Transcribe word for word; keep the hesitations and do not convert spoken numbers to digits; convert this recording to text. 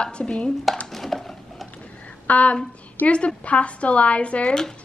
To be. Um, here's the pastelizer.